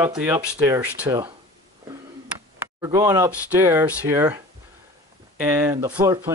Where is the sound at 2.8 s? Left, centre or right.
Centre.